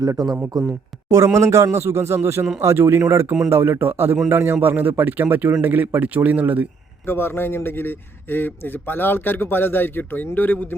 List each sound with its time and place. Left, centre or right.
0.0 s a man's voice: right
7.0 s speech: left